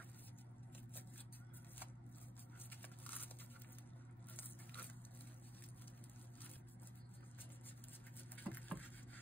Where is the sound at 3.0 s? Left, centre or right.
Centre.